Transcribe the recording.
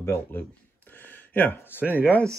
Belt loop. Yeah, so anyway, guys.